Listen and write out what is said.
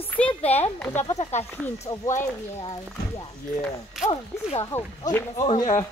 See them, utapata ka hint of why we are here. Yeah. Oh, this is our home. Oh, Oh yeah.